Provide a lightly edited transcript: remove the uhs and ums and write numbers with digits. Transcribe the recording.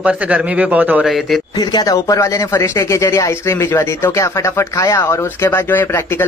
ऊपर से गर्मी भी बहुत हो रही थी। फिर क्या था, ऊपर वाले ने फरिश्ते के जरिए आइसक्रीम भिजवा दी, तो क्या फटाफट खाया और उसके बाद जो है प्रैक्टिकल।